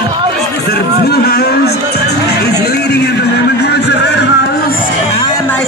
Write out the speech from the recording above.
The blue house is leading at the moment. Now it's the red house, and I